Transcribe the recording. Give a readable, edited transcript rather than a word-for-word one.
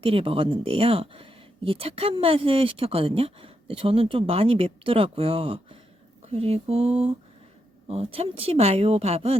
를 먹었는데요. 이게 착한 맛을 시켰거든요. 근데 저는 좀 많이 맵더라고요. 그리고 참치 마요 밥은